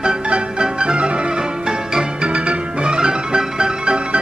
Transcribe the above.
(no speech)